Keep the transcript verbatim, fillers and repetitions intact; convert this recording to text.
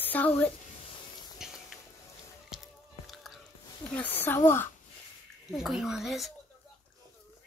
Sour. It's sour. I'm going on this.